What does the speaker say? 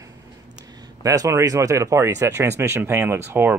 That's one reason why I took it apart. You see that transmission pan looks horrible.